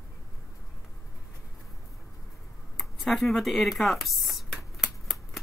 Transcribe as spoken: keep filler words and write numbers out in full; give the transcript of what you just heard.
Talk to me about the Eight of Cups.